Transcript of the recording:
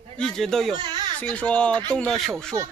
一直都有，所以说动了手术。